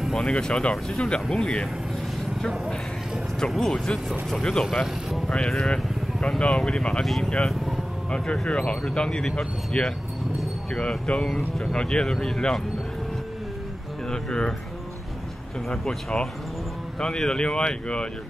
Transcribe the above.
往那个小岛，其实就2公里，就走路就走走就走呗。反正也是刚到危地马拉第一天，然后这是好像是当地的一条主街，这个灯整条街都是一直亮着的。现在是正在过桥，当地的另外一个就是。